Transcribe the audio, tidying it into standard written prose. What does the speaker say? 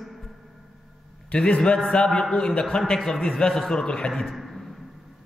To this word sabiqu in the context of this verse of Surah Al-Hadid.